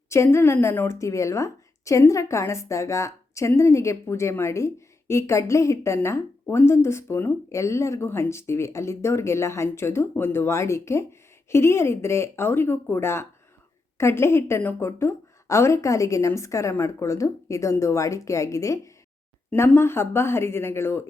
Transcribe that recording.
ಚಂದ್ರನನ್ನು ನೋಡ್ತೀವಿ ಅಲ್ವಾ? ಚಂದ್ರ ಕಾಣಿಸಿದಾಗ ಚಂದ್ರನಿಗೆ ಪೂಜೆ ಮಾಡಿ ಈ ಕಡಲೆ ಹಿಟ್ಟನ್ನು ಒಂದೊಂದು ಸ್ಪೂನು ಎಲ್ಲರಿಗೂ ಹಂಚ್ತೀವಿ. ಅಲ್ಲಿದ್ದವ್ರಿಗೆಲ್ಲ ಹಂಚೋದು ಒಂದು ವಾಡಿಕೆ. ಹಿರಿಯರಿದ್ದರೆ ಅವರಿಗೂ ಕೂಡ ಕಡಲೆ ಹಿಟ್ಟನ್ನು ಕೊಟ್ಟು ಅವರ ಕಾಲಿಗೆ ನಮಸ್ಕಾರ ಮಾಡ್ಕೊಳ್ಳೋದು ಇದೊಂದು ವಾಡಿಕೆಯಾಗಿದೆ. ನಮ್ಮ ಹಬ್ಬ ಹರಿದಿನಗಳು.